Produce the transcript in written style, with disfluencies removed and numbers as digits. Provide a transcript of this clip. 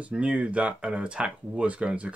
Knew that an attack was going to